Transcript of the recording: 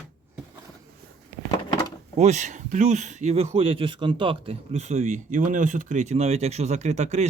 Ось плюс, і виходять ось контакти плюсові. І вони ось відкриті, навіть якщо закрита кришка.